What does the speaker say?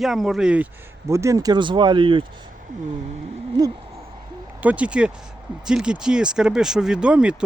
Яму риють, будинки розвалюють. Ну, то тільки ті скарби, що відомі, то.